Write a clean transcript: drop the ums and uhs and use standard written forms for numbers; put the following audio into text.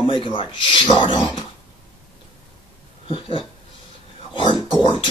Make it like, shut up. I'm going to.